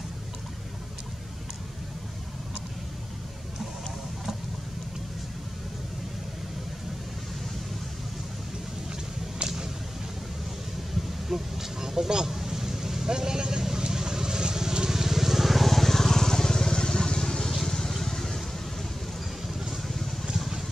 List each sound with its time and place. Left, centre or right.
11.2 s a sound: centre
12.4 s vehicle: centre
20.3 s vehicle: centre